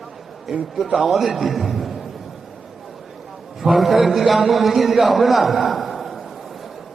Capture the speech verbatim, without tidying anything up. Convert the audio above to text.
এর উত্তরটা আমাদের দিতে হবে, সরকারের দিকে আঙুল দেখিয়ে দিলে হবে না।